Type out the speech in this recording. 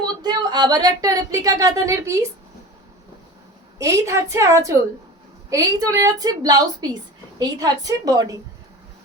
মধ্যেও আবারও একটা রেপ্লিকা কাতানের পিস। এই থাকছে আঁচল, এই চলে যাচ্ছে ব্লাউজ পিস, এই থাকছে বডি।